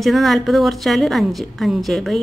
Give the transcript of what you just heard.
40 കുറച്ചാൽ 5, 5 ബൈ.